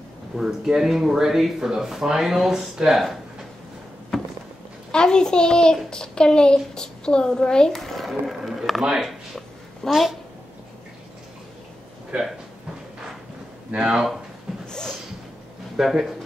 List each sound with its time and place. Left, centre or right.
0.4 s speech: centre
4.1 s walk: centre
4.9 s a child's voice: centre
8.4 s a sound: centre
8.9 s a woman's voice: centre
12.1 s speech: right
13.7 s speech: centre
14.7 s a sound: centre
15.8 s speech: centre